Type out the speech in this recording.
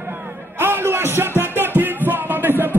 All who are shot a dirty informer, me say.